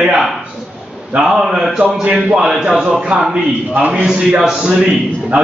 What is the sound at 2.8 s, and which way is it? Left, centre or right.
A man's voice, right.